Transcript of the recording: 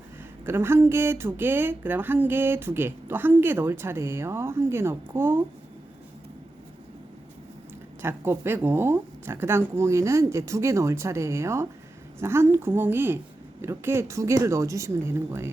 그럼 한 개, 두 개, 그 다음 한 개, 두 개, 또 한 개 넣을 차례예요. 한 개 넣고 잡고 빼고, 자, 그 다음 구멍에는 이제 두 개 넣을 차례예요. 그래서 한 구멍에 이렇게 두 개를 넣어 주시면 되는 거예요.